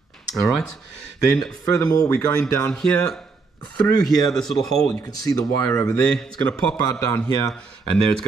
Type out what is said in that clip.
All right, then furthermore, we're going down here, through here, this little hole, you can see the wire over there. It's going to pop out down here, and there it's